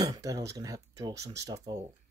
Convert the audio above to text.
Thought I was gonna have to throw some stuff out.